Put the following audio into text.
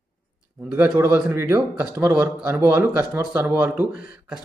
ముందుగా చూడవలసిన video customer work అనుభవాలు, కస్టమర్స్ అనుభవాలు టు.